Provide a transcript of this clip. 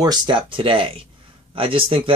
Doorstep today. I just think